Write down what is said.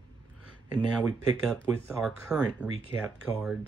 And now we pick up with our current recap cards.